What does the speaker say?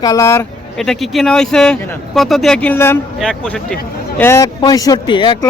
Colour. এটা কি কেনা হয়েছে? কত দিয়ে কিনলেন? 1.65। 1.65, 1।